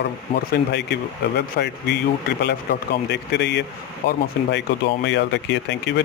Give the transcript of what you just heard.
और मोहसिन भाई की वेबसाइट vuff.com देखते रहिए और मोहसिन भाई को दुआओं में याद रखिए। Thank you very.